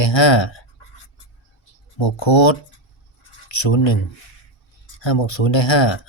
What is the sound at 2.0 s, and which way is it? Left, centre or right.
Speech, left.